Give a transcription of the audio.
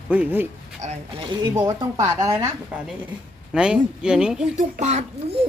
เฮ้ยเฮ้ย อะไรอะไรเอ็งบอกว่าต้องปาดอะไรนะ ปาดนี่ ไหนเกียร์นี้ อุ้ยต้องปาดอู้